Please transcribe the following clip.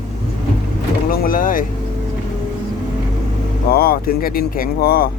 ลงมาเลย อ๋อ ถึงแค่ดินแข็งพอ